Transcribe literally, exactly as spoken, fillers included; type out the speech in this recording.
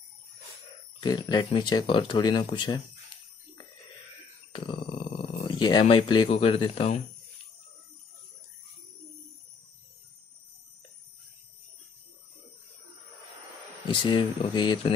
फिर let me check, और थोड़ी ना कुछ है तो ये एम आई प्ले को कर देता हूँ इसे। ओके ये तो।